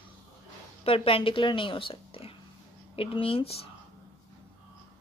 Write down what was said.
Perpendicular नहीं हो सकते। It means